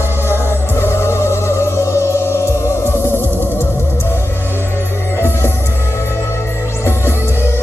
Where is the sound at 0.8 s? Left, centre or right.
Left.